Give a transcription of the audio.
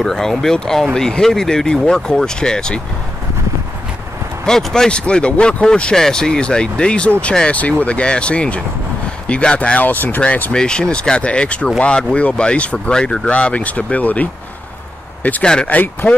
Motorhome built on the heavy-duty Workhorse chassis. Folks, basically the Workhorse chassis is a diesel chassis with a gas engine. You got the Allison transmission. It's got the extra wide wheelbase for greater driving stability. It's got an 8.